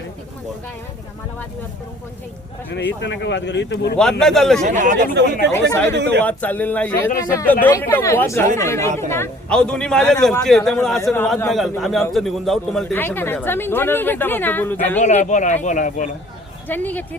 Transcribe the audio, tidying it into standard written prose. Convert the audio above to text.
काय माहिती का, मला वादविवाद करून कोणत्याही नाही, इथं नका वाद करू, इथं बोलू. वाद नाही चालला शेठ. अहो साहेब, इथं वाद चाललेला नाहीये. फक्त 2 मिनिटं वाद घालत नाही. अहो, दोन्ही माझ्याच घरचे आहे, त्यामुळे असं वाद नाही घालत. आम्ही आमचं निघून जाऊ, तुम्हाला टेन्शन ऐका ना, नाही. जमीन ज्यांनी घेतली ना, हा, बोला बोला बोला बोला. ज्यांनी घेतली.